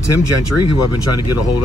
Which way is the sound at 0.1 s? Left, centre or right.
Left.